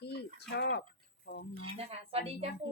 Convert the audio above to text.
ที่ชอบของน้อง นะคะสวัสดีจ้าปู